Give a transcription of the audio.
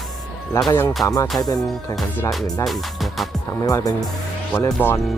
แล้วก็ยังสามารถใช้เป็นแข่งขันกีฬาอื่นได้อีกนะครับ ทั้งไม่ว่าเป็นวอลเลย์บอล